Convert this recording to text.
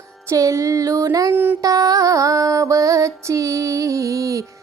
చెల్లునంటా వచ్చి.